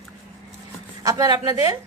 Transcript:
আপনারা আপনাদের।